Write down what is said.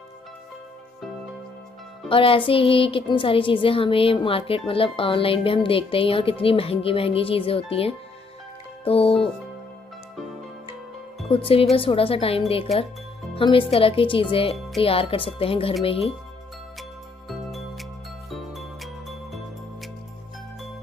और ऐसे ही कितनी सारी चीज़ें हमें मार्केट मतलब ऑनलाइन भी हम देखते ही हैं और कितनी महंगी महंगी चीज़ें होती हैं। तो खुद से भी बस थोड़ा सा टाइम देकर हम इस तरह की चीज़ें तैयार कर सकते हैं घर में ही।